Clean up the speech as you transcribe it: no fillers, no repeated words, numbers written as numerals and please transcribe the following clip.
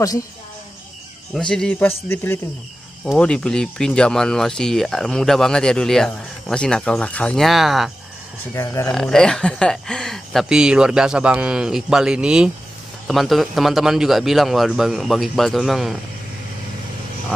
Sih? Masih di pas di Filipina. Oh, di Filipina zaman masih muda banget ya dulu ya. Masih nakal-nakalnya. Masih darah-darah muda. Tapi luar biasa Bang Iqbal ini. Teman-teman juga bilang wah Bang Iqbal itu memang.